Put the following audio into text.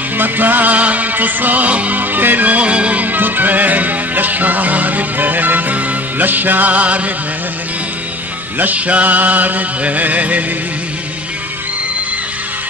Ma tanto so che non potrei lasciare lei, lasciare lei, lasciare lei.